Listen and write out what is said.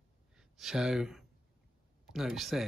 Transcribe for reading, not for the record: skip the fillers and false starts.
So notice there.